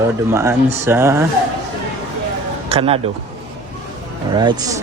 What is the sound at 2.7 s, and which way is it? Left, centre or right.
Speech, centre.